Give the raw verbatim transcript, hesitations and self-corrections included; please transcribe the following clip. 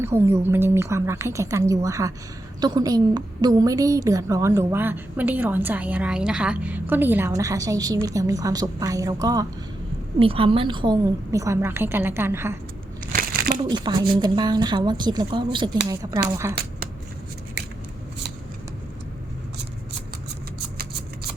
คงอยู่ มันยังมีความรักให้แก่กันอยู่อะค่ะ ตัวคุณเองดูไม่ได้เดือดร้อนหรือว่าไม่ได้ร้อนใจอะไรนะคะ ก็ดีแล้วนะคะ ใช้ชีวิตอย่างมีความสุขไป แล้วก็ มีความมั่นคง มีความรักให้กันและกันค่ะ มาดูอีกฝ่ายหนึ่งกันบ้างนะคะ ว่าคิดแล้วก็รู้สึกยังไงกับเราค่ะ